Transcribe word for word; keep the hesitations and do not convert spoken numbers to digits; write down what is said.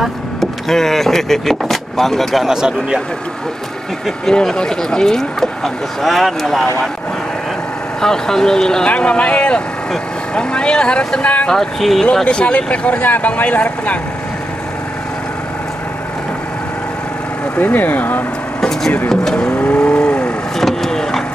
Hehehe. Bangga ganas dunia. Ini kaci-kaci. Pantesan ngelawan. Alhamdulillah. Tenang Bang Mail. Bang Mail harap tenang. Kaci, kaci. Belum Disalip rekornya, Bang Mail harap tenang. Tapi ini pinggir itu. Iya.